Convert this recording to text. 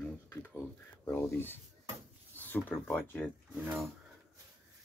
People with all these super budget, you know.